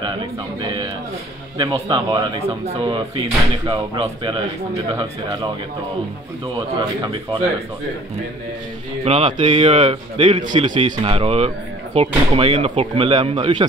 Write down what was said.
Liksom. Det måste han vara liksom. Så fin människa och bra spelare liksom. Det behövs i det här laget och då tror jag vi kan bli farliga nästa år. Men annat, det är ju lite silly season här och folk kommer komma in och folk kommer lämna. Hur känns